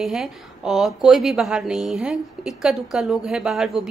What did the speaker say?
हैं और कोई भी बाहर नहीं है, इक्का दुक्का लोग हैं बाहर, वो भी।